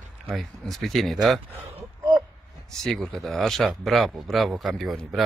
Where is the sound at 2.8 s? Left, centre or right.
Centre.